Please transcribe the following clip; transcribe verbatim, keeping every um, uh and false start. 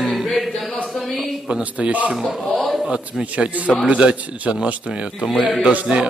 по-настоящему отмечать, соблюдать Джанмаштами, то мы должны.